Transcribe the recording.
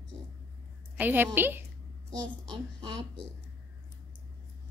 Are you happy? Yes, I'm happy.